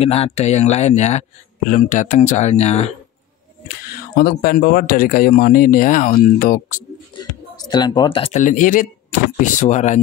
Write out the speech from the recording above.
Ada yang lain ya, belum datang soalnya. Untuk bahan power dari kayu moni ini ya, untuk setelan power tak setelin irit, tapi suaranya.